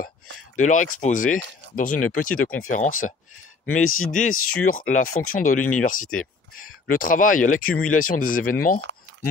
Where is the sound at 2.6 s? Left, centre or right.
Left.